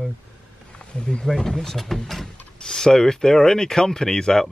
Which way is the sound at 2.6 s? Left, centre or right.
Centre.